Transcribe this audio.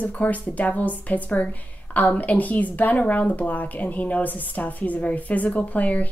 Of course, the Devils, Pittsburgh, and he's been around the block and he knows his stuff. He's a very physical player.